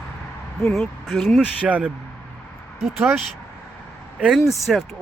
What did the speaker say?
Bunu kırmış yani bu taş en sert.